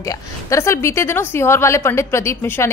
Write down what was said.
गया। दरअसल बीते दिनों सीहोर वाले पंडित प्रदीप मिश्रा ने